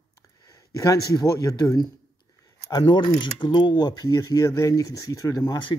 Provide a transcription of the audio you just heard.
You can't see what you're doing. An orange glow will appear here, then you can see through the mask.